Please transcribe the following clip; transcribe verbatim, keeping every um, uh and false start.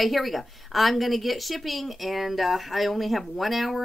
Here we go. I'm gonna get shipping, and uh, I only have one hour.